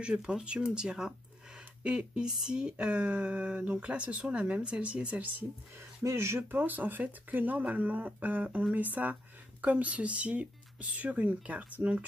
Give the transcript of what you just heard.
Je pense, tu me diras. Et ici, donc là, ce sont la même, celle-ci et celle-ci. Mais je pense en fait que normalement, on met ça comme ceci sur une carte. Donc